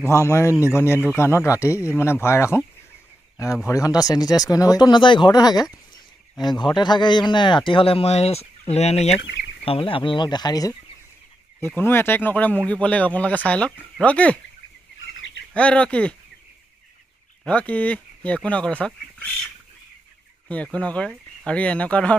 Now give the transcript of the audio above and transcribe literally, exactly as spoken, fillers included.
ভৰাওঁ মই নিগনি দোকানত ৰাতি মানে ভৰাই ৰাখোঁ। ভৰিখন তাৰ চেনিটাইজ কৰি ক'তো নাযায়, ঘৰতে থাকে, ঘৰতে থাকে। ই মানে ৰাতি হ'লে মই লৈ আনো ইয়াক খাবলৈ। আপোনালোকক দেখাই দিছোঁ, সি কোনো এটেক নকৰে মুৰ্গী পোৱালিক। আপোনালোকে চাই লওক। ৰকি, এ ৰকি, ৰকি, সি একো নকৰে, চাওক, সি একো নকৰে। আৰু ই এনেকুৱা ধৰণৰ।